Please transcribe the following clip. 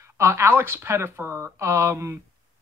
Alex Pettyfer.